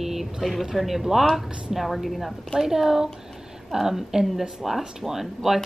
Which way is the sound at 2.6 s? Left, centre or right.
Centre.